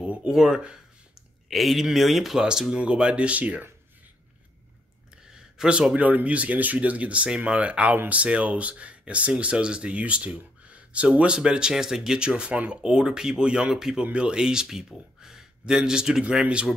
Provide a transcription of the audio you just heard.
Or 80 million plus, if we're going to go by this year. First of all, we know the music industry doesn't get the same amount of album sales and single sales as they used to. So what's a better chance to get you in front of older people, younger people, middle-aged people, than just do the Grammys where